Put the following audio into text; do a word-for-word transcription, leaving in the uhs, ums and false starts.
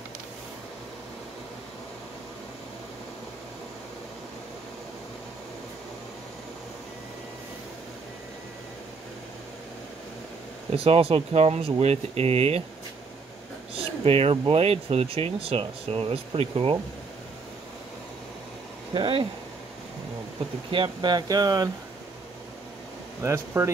This also comes with a spare blade for the chainsaw, so that's pretty cool. Okay, we'll put the cap back on. That's pretty.